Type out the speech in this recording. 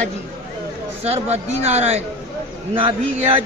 जी, sir Badri Narayan, नाभि गया।